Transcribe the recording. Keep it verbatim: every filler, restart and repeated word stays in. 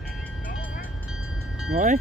Ouais.